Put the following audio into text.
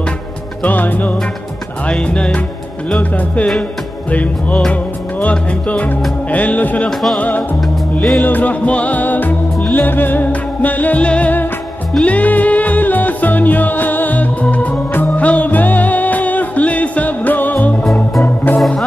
طعنا عيني لو تثق لمؤر حمتو إلو شنخفات ليلو رحمات لبه ملله ليلو سنيات حوبخ لي صبرو.